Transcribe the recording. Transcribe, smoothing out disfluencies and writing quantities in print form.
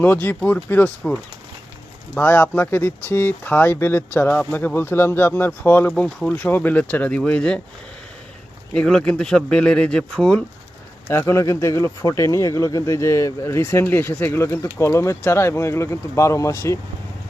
নজিপুর পিরোজপুর। ভাই আপনাকে দিচ্ছি থাই বেলের চারা। আপনাকে বলছিলাম যে আপনার ফল এবং ফুল সহ বেলের চারা দিব। এই যে এগুলো কিন্তু সব বেলের এই যে ফুল, এখনও কিন্তু এগুলো ফোটেনি, এগুলো কিন্তু এই যে রিসেন্টলি এসেছে। এগুলো কিন্তু কলমের চারা এবং এগুলো কিন্তু 12 মাসি।